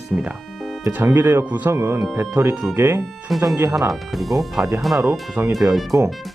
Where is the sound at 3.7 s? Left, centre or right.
Right.